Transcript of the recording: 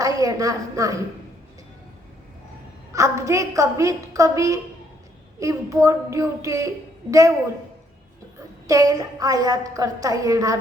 येणार नाही. अगदी कमीत कमी इम्पोर्ट ड्युटी देऊन तेल आयात करता येणार.